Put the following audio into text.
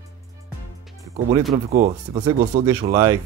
Ficou bonito ou não ficou? Se você gostou, deixa o like.